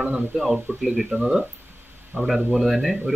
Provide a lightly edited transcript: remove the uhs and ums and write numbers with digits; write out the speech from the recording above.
നമുക്ക് ഔട്ട്പുട്ടിൽ കിട്ടുന്നത്. അവിടെ അതുപോലെ തന്നെ ഒരു